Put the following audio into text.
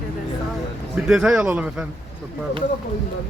Bir detay alalım efendim. Çok pardon.